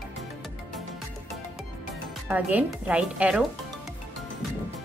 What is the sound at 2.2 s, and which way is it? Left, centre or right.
Speech, centre.